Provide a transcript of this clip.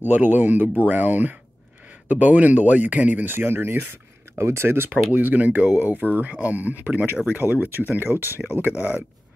Let alone the brown. The bone and the white you can't even see underneath. I would say this probably is going to go over pretty much every color with two thin coats. Yeah, look at that.